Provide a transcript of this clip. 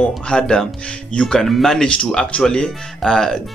Harder, you can manage to actually